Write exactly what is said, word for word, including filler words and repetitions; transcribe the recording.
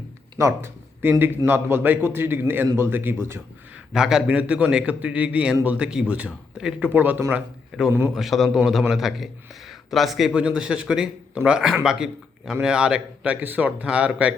North তিন degree north বলতে বা একত্রিশ ডিগ্রি এন বলতে কী বুঝো? ঢাকার বিনতি কোণ একত্রিশ ডিগ্রি এন বলতে কী বুঝো? তো এটা একটু পড়বা তোমরা, এটা অনু সাধারণত অনুধাবনে থাকে। তো আজকে এই পর্যন্ত শেষ করি। তোমরা বাকি আমি আর একটা কিছু অর্ধ আর কয়েক।